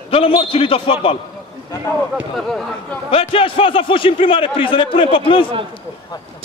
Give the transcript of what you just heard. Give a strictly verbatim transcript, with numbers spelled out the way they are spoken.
Dă-l morții lui de fotbal. Păi aceeași fază a fost și în prima repriză, ne punem pe plâns.